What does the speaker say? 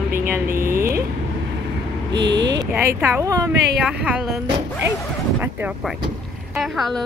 Ali. E aí tá o homem aí, ó, ralando. Eita, bateu a porta. É, ralando.